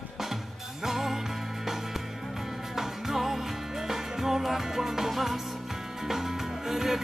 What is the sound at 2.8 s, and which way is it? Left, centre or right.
Music, centre.